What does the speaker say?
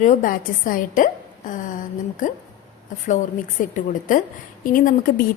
ഓരോ ബാച്ചസായിട്ട് നമുക്ക് floor mix ഇട്ട് കൊടുത്ത് ഇനി നമുക്ക് ബീറ്റ്.